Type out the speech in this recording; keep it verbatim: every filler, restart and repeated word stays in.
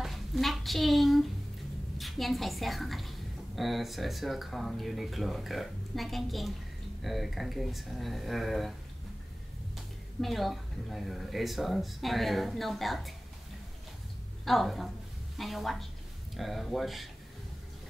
Matching ยันใส่เสื้อของอะไร เออใส่เสื้อของ Uniqlo ครับ และกางเกง เออกางเกงใส่เออ ไม่รู้ ไม่รู้ ASOS ไม่รู้ And your no belt. Oh, no. And your watch? เอ่อ watch.